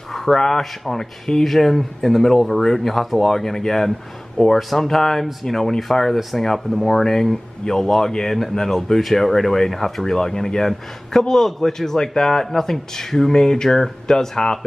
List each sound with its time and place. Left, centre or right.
0.1 s a sound: centre
0.4 s speech: centre
4.6 s speech: centre
4.8 s speech: centre